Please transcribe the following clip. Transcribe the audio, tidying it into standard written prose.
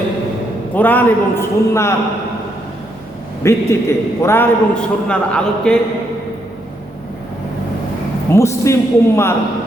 কোরআন এবং সুন্নাহর ভিত্তিতে, কোরআন এবং সুন্নাহর আলোকে মুসলিম উম্মার।